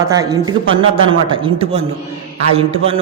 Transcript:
ఇంటికి పన్ను వద్దనమాట, ఇంటి పన్ను. ఆ ఇంటి పన్ను.